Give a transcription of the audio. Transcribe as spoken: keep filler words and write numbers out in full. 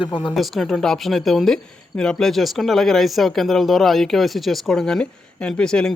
పొందండి. చేసుకునేటువంటి ఆప్షన్ అయితే ఉంది. మీరు అప్లై చేసుకోండి. అలాగే రైతు సేవా కేంద్రాల ద్వారా ఈకేవైసీ చేసుకోవడం కానీ, ఎన్పిసిఐ లింక్.